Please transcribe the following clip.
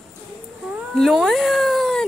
Lion.